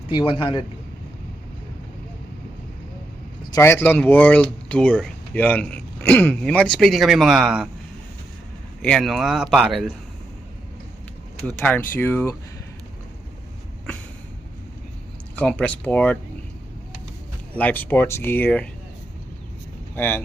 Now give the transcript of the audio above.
T100 Triathlon World Tour. Yan. May mga display din kami mga, ayan, mga apparel. 2 times U, Compressport, Life Sports Gear. Ayan.